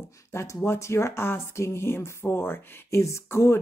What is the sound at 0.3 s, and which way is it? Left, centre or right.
Speech, left.